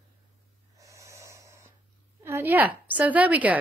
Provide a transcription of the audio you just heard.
And yeah, so there we go.